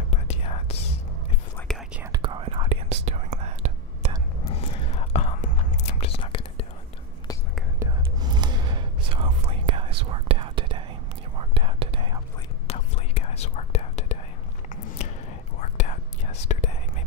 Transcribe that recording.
But yeah, it's if like I can't grow an audience doing that, then I'm just not gonna do it. I'm just not gonna do it. So hopefully you guys worked out today. You worked out today. Hopefully you guys worked out today. Worked out yesterday. Maybe.